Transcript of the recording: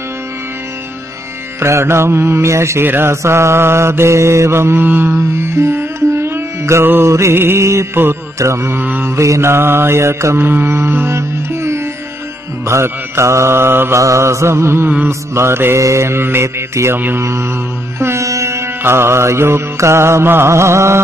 प्रणम्य शिरसा देवम् गौरीपुत्रं विनायकम् भक्तावासं स्मरेन्नित्यम् आयुःकामा।